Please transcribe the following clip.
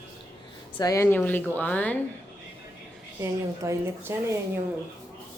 So, ayan yung liguan. Ayan yung toilet dyan. Ayan yung